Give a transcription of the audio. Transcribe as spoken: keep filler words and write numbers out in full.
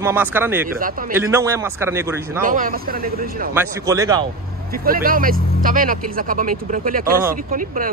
Uma máscara negra. Exatamente. Ele não é máscara negra original? Não é máscara negra original. Mas ficou legal. Ficou legal, mas tá vendo aqueles acabamentos brancos ali? Aquele uhum. Silicone branco.